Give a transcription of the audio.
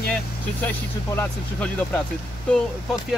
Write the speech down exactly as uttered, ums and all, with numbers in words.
Czy Czesi, czy Polacy przychodzi do pracy. Tu potwierdzam.